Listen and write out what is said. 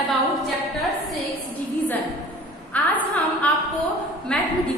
About chapter 6 division. आज हम आपको मैथ में।